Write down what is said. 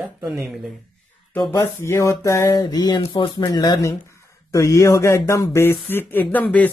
तो नहीं मिलेगी। तो बस ये होता है रीएनफोर्समेंट लर्निंग। तो ये हो गया एकदम बेसिक, एकदम बेसिक।